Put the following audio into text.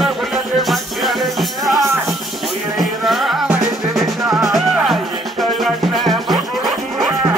உயிரை.